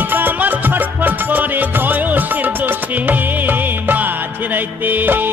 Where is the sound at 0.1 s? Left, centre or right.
Right.